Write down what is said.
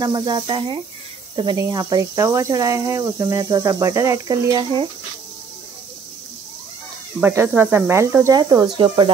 मज़ा आता है। तो मैंने यहाँ पर एक तवा चढ़ाया है, उसमें मैंने थोड़ा सा बटर ऐड कर लिया है। बटर थोड़ा सा मेल्ट हो जाए तो उसके ऊपर।